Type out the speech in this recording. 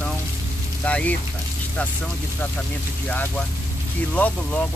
Da ETA, Estação de Tratamento de Água, que logo logo